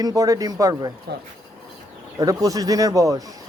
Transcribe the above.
দিন পরে ডিম পারবে। এটা 25 দিনের বয়স।